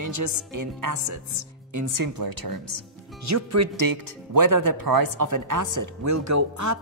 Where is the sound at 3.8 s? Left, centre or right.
Right.